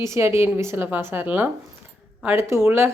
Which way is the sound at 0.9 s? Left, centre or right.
Right.